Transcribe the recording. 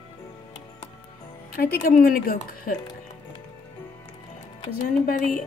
I think I'm gonna go cook. Does anybody